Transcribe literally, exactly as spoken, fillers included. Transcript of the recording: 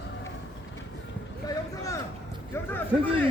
세균이.